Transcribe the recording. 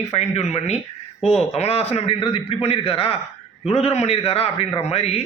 Fine tune பண்ணி, ஓ கமலஹாசன் அப்படின்றது இப்படி பண்ணியிருக்காரா, இவ்வளோ தூரம் பண்ணியிருக்காரா அப்படின்ற மாதிரி.